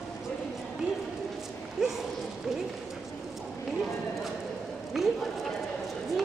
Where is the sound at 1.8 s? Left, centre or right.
Centre.